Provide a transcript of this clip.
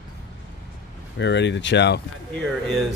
We're ready to chow. Here is